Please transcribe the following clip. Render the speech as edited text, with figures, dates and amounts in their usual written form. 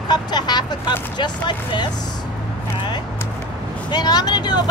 Cup to half a cup, just like this. Okay. Then I'm going to do a